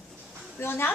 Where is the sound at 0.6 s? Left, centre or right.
Left.